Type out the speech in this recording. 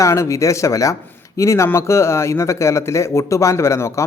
വിദേശ വില. ഇനി നമുക്ക് ഇന്നത്തെ കേരളത്തിലെ ഒട്ടുപാലിന്റെ വില നോക്കാം.